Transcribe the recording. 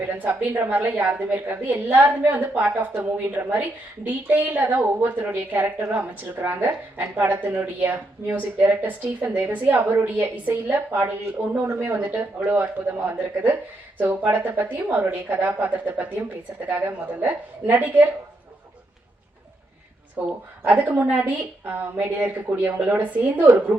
அப்படின்ற மாதிரிலாம் யாருதுமே இருக்காது. எல்லாருமே வந்து part of the மூவின்ற மாதிரி டீட்டெயிலாக தான் ஒவ்வொருத்தருடைய கேரக்டரும் அமைச்சிருக்கிறாங்க. அண்ட் படத்தினுடைய மியூசிக் டைரக்டர் ஸ்டீஃபன் தேவசி, அவருடைய இசையில பாடல்கள் ஒன்று ஒன்றுமே வந்துட்டு அவ்வளோ அற்புதமாக வந்திருக்குது. ஸோ படத்தை பற்றியும் அவருடைய கதாபாத்திரத்தை பற்றியும் பேசுறதுக்காக முதல்ல நடிகர், ஸோ அதுக்கு முன்னாடி மேடையில் இருக்கக்கூடியவங்களோட சேர்ந்து ஒரு குரூப்.